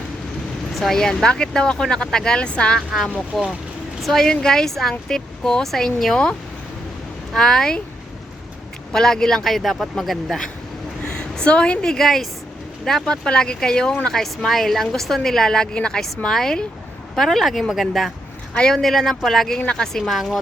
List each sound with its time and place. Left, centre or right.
0.7 s vehicle: centre
0.9 s a woman's voice: centre
3.3 s a woman's voice: centre
7.3 s a woman's voice: centre
8.9 s a woman's voice: centre
11.0 s a sound: centre
11.9 s a woman's voice: centre
18.5 s a woman's voice: centre
18.8 s speech: centre